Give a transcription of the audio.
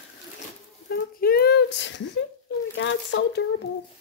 So cute. Oh my God, so adorable.